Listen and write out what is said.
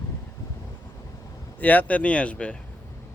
ইয়াতে নিয়ে আসবে।